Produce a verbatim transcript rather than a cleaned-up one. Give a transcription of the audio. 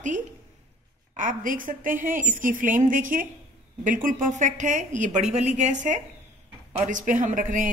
आप देख सकते हैं इसकी फ्लेम देखिए बिल्कुल परफेक्ट है। ये बड़ी वाली गैस है और इस पे हम रख रहे हैं।